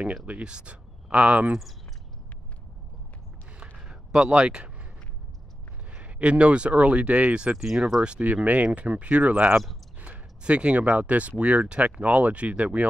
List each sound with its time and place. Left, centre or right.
0.0 s speech: right
3.5 s a sound: centre
5.9 s speech: right
7.5 s speech: centre
8.7 s speech: right